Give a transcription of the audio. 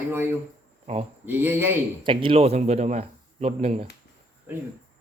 หน่อยอยู่ เอา เย่ๆ จักกิโลทั้งเบิดเอามา รถหนึ่งนะ อันนี้